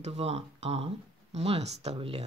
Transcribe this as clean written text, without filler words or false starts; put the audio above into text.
2а мы оставляем.